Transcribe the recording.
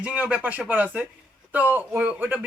এর ব্যাপার স্যাপার আছে, তো ওইটা।